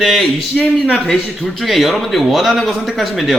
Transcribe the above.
이 CMD나 bash 둘 중에 여러분들이 원하는 거 선택하시면 돼요.